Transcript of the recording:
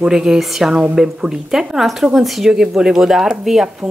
Pure che siano ben pulite. Un altro consiglio che volevo darvi appunto.